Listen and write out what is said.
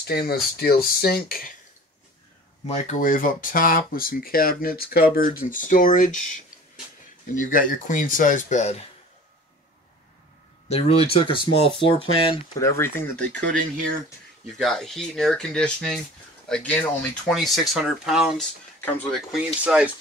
Stainless steel sink, microwave up top with some cabinets, cupboards, and storage. And you've got your queen size bed. They really took a small floor plan, put everything that they could in here. You've got heat and air conditioning. Again, only 2,600 pounds. Comes with a queen size.